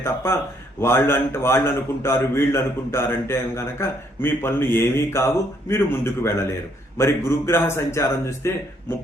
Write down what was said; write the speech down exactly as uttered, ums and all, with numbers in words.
తప్ప వాళ్ళు అంటే వాళ్ళు అనుకుంటారు, వీళ్ళు అనుకుంటారంటే కనుక మీ పనులు ఏమీ కావు, మీరు ముందుకు వెళ్ళలేరు. మరి గురుగ్రహ సంచారం చూస్తే.